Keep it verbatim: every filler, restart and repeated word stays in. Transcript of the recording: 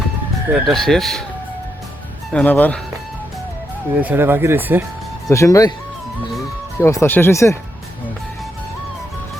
এটা শেষ, এখন আবার এই সাইডে বাকি রয়েছে। জসিম ভাই, কি অবস্থা, শেষ হয়েছে?